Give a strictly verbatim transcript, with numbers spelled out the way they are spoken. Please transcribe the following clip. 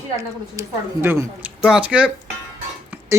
রান্না করেছিল, সরি। দেখুন তো আজকে।